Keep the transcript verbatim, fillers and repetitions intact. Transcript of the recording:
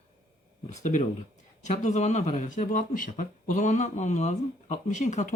Burası da bir oldu. Çarptığım zaman ne yapar arkadaşlar? Bu altmış yapar. O zaman ne yapmam lazım? altmışın katı.